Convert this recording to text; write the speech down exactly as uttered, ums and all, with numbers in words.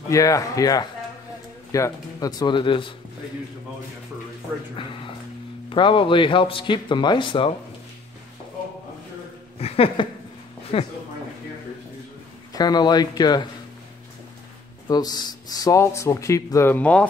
Yeah, yeah. Yeah, that's what it is. They used ammonia for refrigerant. Probably helps keep the mice out. Oh, I'm sure. They still find the campers usually. Kind of like uh, those salts will keep the moth.